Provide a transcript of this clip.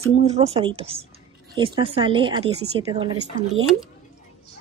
Así muy rosaditos. Esta sale a 17 dólares también.